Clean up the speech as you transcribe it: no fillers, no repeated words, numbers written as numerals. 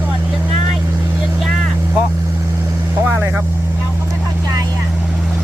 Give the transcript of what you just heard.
ก่อนเลี้ยงง่ายเลี้ยงยาก เพราะว่าอะไรครับ เราก็ไม่เข้าใจอ่ะ